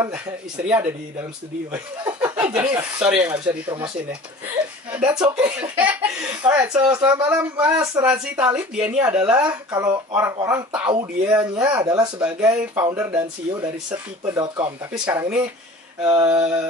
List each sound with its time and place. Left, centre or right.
0.7 s speech: centre
4.9 s speech: centre